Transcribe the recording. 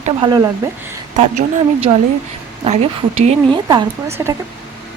ভালো লাগবে। তার জন্য আমি জলে আগে ফুটিয়ে নিয়ে তারপরে সেটাকে।